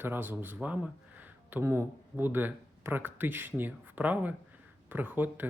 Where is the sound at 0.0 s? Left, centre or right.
Right.